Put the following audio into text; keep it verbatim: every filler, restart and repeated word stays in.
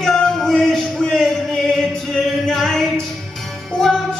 A wish with me tonight. Won't